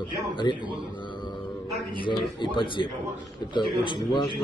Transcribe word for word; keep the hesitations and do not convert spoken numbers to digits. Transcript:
за ипотеку. Это очень важно.